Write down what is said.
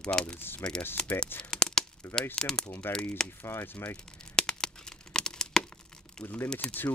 Welded to make a spit. But very simple and very easy fire to make with limited tools.